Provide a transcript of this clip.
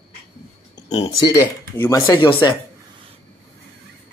Sit there. You massage yourself.